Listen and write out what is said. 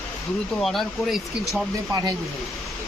দ্রুত অর্ডার করে স্ক্রিনশট দিয়ে পাঠিয়ে দেবেন।